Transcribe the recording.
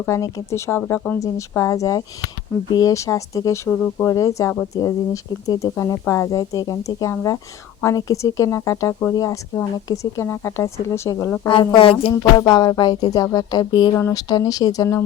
দোকানে কিন্তু সব রকম জিনিস পাওয়া যায়, বিয়ের সাজ থেকে শুরু করে যাবতীয় জিনিস কিন্তু এই দোকানে পাওয়া যায়। তো এখান থেকে আমরা অনেক কিছু কেনাকাটা করি। আজকে অনেক কিছু কেনাকাটা ছিল, সেগুলো। আর কয়েকদিন পর বাবার বাড়িতে যাব একটা বিয়ের অনুষ্ঠানে, সেই জন্য।